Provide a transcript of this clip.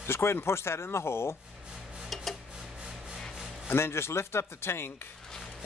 Just go ahead and push that in the hole. And then just lift up the tank.